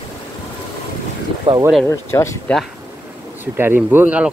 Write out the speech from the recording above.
Di bawah ya lur, jos sudah rimbun. Kalau.